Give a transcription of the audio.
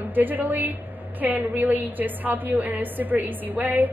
Digitally can really just help you in a super easy way.